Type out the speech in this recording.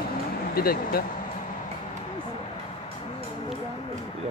Bir dakika.